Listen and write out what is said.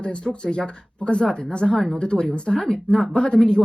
Інструкцію, як показати на загальну аудиторію в інстаграмі, на багатомільйонну.